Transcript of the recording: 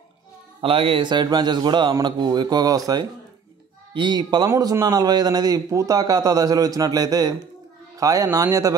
అలాగే side branches కూడా మనకు ఎక్కువగా వస్తాయి. ఈ 13-045 అనేది పూతా ఖాతా దశలో ఇచ్చినట్లయితే కాయ నాణ్యత.